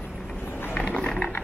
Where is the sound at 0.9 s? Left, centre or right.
Centre.